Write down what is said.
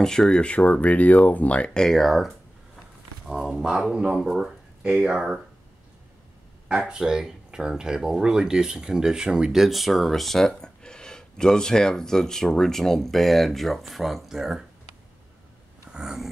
I'll show you a short video of my AR model number ARXA turntable. Really decent condition. We did service it. Does have its original badge up front there. On